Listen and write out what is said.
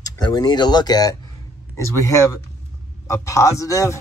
That we need to look at is we have a positive.